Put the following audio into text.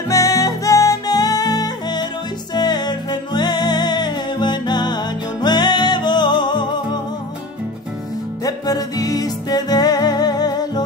Mes de enero y se renueva en año nuevo. Te perdiste de lo